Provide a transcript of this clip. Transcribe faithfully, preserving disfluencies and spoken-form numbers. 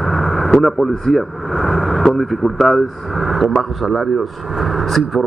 Una policía con dificultades, con bajos salarios, sin formación.